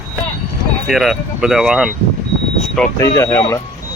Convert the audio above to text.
અત્યારે બધા વાહન સ્ટોપ થઈ જશે હમણાં.